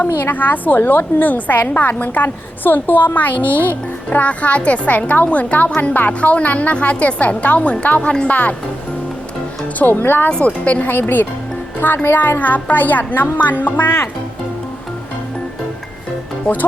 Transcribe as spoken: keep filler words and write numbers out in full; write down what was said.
มีนะคะ ส่วนลด หนึ่งแสน บาทเหมือนกัน ส่วนตัวใหม่นี้ราคา เจ็ดแสนเก้าหมื่นเก้าพัน บาทเท่านั้นนะคะ เจ็ดแสนเก้าหมื่นเก้าพัน บาท โฉมล่าสุดเป็นไฮบริดพลาดไม่ได้นะคะ ประหยัดน้ำมันมาก ๆ โอ้